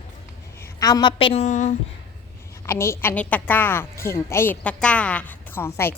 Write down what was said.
เอามาเป็น อันนี้ตะกร้าเข่งไอ้ตะกร้าของใส่